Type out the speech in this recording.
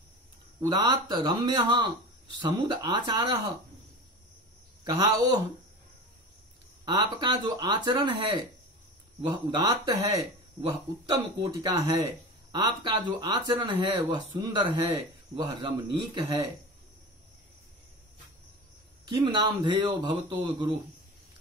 उदात्त रम्यः समुद आचारः। कहा ओह, आपका जो आचरण है वह उदात्त है, वह उत्तम कोटि का है। आपका जो आचरण है वह सुंदर है, वह रमणीक है। किम नाम ध्येयो भवतो गुरु।